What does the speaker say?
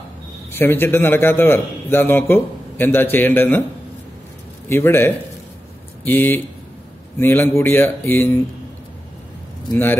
ശ്രമിച്ചിട്ട് നടക്കാത്തവർ ഇതാ നോക്കൂ എന്താ ചെയ്യേണ്ടതെന്ന്. ഇവിടെ ഈ നീളം കൂടിയ ഈ നര.